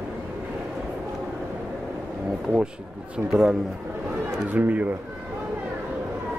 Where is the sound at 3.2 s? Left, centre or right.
Right.